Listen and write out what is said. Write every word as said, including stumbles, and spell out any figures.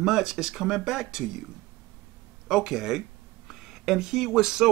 Much is coming back to you. Okay. And he was so